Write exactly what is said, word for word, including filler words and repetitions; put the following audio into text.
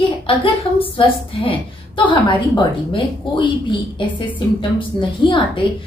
अगर हम स्वस्थ हैं तो हमारी बॉडी में कोई भी ऐसे सिम्टम्स नहीं आते।